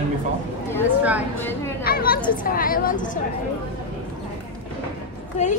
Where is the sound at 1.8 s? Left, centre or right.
Left.